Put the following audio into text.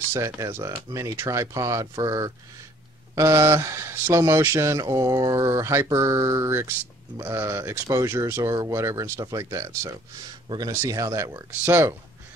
Set as a mini tripod for slow motion or hyper exposures or whatever and stuff like that. So we're going to see how that works. So